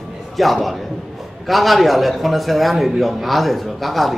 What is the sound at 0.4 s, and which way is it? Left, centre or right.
A man's voice, centre.